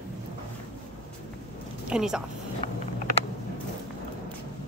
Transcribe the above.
And he's off.